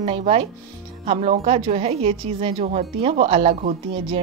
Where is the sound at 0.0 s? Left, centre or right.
Centre.